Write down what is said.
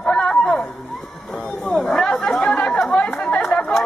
Până acum. Vreau să știu dacă voi sunteți de acord.